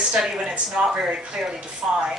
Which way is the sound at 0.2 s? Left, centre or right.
Right.